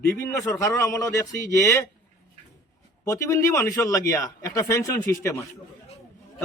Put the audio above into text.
বিভিন্ন সরকারের আমলও দেখছি যে প্রতিবন্ধী মানুষের লাগিয়া একটা পেনশন সিস্টেম আসলো।